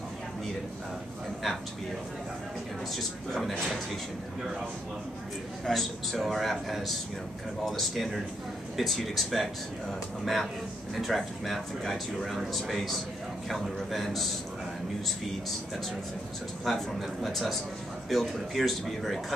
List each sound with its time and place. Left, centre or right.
3.0 s speech: centre
5.7 s speech: centre
16.6 s speech: centre